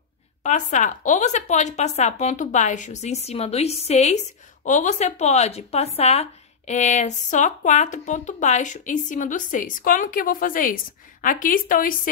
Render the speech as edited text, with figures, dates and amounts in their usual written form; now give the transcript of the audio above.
passar, ou você pode passar ponto baixos em cima dos 6, ou você pode passar só 4 pontos baixos em cima dos 6. Como que eu vou fazer isso? Aqui estão os